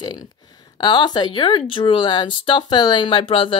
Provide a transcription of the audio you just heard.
Arthur, you're Druland. Stop filling my brother.